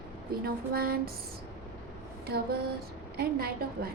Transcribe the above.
Queen of Wands, Tower and Knight of Wands.